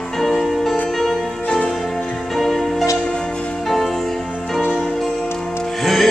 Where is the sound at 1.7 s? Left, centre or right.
Centre.